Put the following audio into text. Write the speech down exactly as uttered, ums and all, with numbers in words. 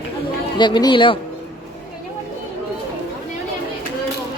เรียกมินนี่แล้ว